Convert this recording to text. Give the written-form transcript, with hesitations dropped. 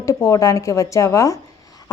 పోవడానికి వచ్చావా?